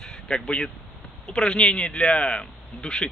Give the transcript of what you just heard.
Как бы не упражнение для души.